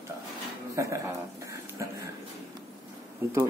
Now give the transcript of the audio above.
Untuk